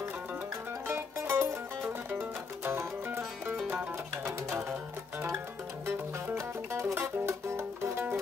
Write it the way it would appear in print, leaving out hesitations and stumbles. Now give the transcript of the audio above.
(no speech)